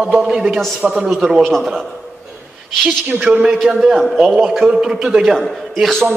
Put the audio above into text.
Diyonatdorlik degan sifatini o'zida rivojlantiradi. Hech kim ko'rmayotganda ham Alloh ko'rib turibdi degan ehson.